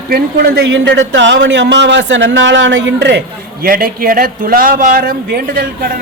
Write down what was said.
பெண் குழந்தை ஈன்றெடுத்த ஆவணி அமாவாசை நன்னாளான இன்று எடைக்கு எடை துலாபாரம் வேண்டுதல் கடன்.